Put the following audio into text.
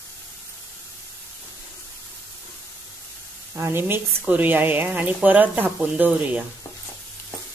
आनी मिक्स करूया हे आनी परत धापून दवरुया.